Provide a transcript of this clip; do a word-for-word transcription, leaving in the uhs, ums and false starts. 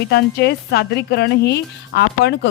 कवितांचे सादरीकरणही आपण करू.